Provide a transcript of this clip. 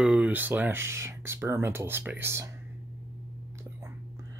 Slash experimental space. So.